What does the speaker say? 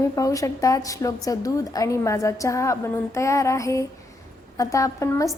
तुम्ही पाहू शकता, श्लोकचं दूध आणि माझा चहा बनवून तयार आहे. आता आपण मस्त.